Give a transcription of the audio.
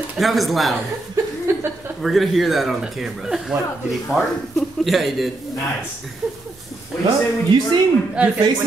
That was loud. We're going to hear that on the camera. What? Did he fart? Yeah, he did. Nice. What do you say when you fart? You seem your face.